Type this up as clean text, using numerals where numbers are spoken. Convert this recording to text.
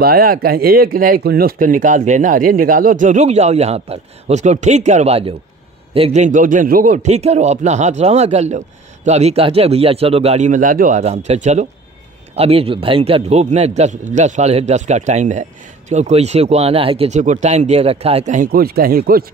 आया कहीं एक न एक नुस्ख निकाल देना। अरे निकालो तो रुक जाओ यहाँ पर, उसको ठीक करवा दो, एक दिन दो दिन रुको, ठीक करो, अपना हाथ रवा कर लो। तो अभी कहते भैया चलो गाड़ी में ला दो, आराम से चलो। अब इस भयंकर धूप में 10 10:30 का टाइम है, तो किसी को आना है, किसी को टाइम दे रखा है, कहीं कुछ कहीं कुछ।